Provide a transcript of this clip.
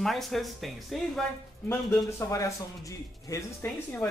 Mais resistência. E ele vai mandando essa variação de resistência em